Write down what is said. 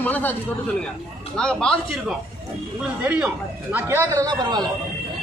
மனசாட்சி தொட்டு சொல்லுங்க, நாங்கள் பாதிச்சிருக்கோம், உங்களுக்கு தெரியும். நான் கேட்கலன்னா பரவாயில்ல.